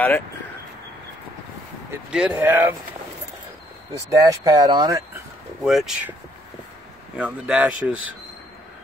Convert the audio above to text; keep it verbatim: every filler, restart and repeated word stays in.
It. It did have this dash pad on it, which, you know, the dash is